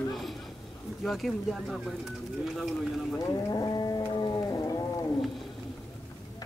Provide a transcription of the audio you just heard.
Joakim, jiandaa kwenda.